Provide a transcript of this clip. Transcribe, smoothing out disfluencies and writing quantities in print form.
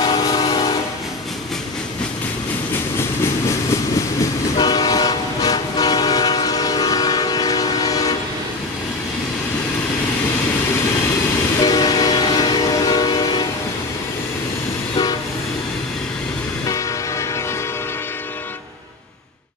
(no speech)